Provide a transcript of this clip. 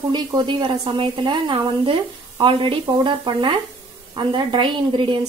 புளி கொதி வர சமயத்தில் நான் வந்து ஆல்ரெடி பவுடர் பண்ண அந்த ட்ரை இன்க்ரீடியன்ஸ்.